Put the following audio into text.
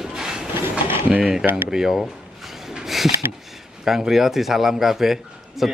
Nih Kang Priyo. Kang Priyo disalam kabeh.